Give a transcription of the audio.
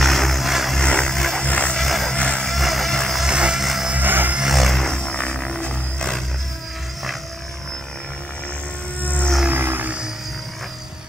(no speech)